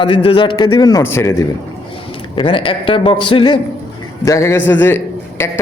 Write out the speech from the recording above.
মাদির জোজা আটকে দিবেন, নট ছেড়ে দিবেন। এখানে একটা বক্স হইলে দেখা গেছে যে একটা।